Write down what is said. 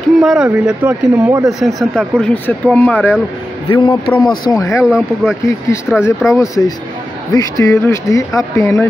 Que maravilha, estou aqui no Moda Center Santa Cruz, no setor amarelo. Vi uma promoção relâmpago aqui, quis trazer para vocês. Vestidos de apenas